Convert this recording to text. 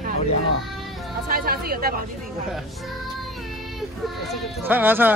好凉啊！好，擦一擦，自己有带毛巾自己擦。唱啊唱。